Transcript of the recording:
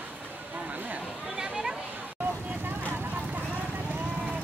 មកម៉ាននេះ?